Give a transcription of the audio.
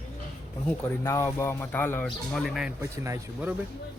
પણ શું કરી, નાવા બાવામાં તો હાલ મળી નાઈને પછી નાઈશું, બરોબર.